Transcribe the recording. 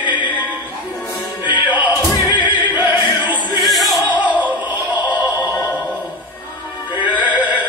Y a mí me ilusiona.